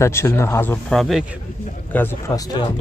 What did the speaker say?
49 ҳазор пробег, гази простой.